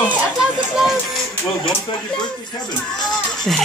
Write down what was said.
Applause, applause. Well, don't forget your birthday, Kevin.